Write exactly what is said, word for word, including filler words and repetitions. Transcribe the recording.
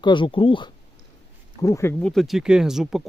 Кажу, круг. Круг як будто тільки з упаковки.